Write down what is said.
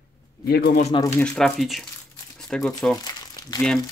Jego można również trafić, z tego co wiem,